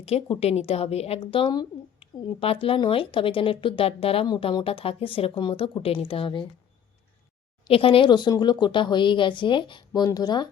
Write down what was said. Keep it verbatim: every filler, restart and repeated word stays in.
কুটে নিতে হবে। একদম পাতলা নয়, তবে যেন একটু দাঁত দ্বারা মোটা মোটা থাকে সেরকম মতো কুটে নিতে হবে। এখানে রসুনগুলো কোটা হয়ে গেছে বন্ধুরা।